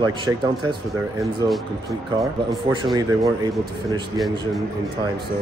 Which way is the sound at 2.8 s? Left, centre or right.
Centre.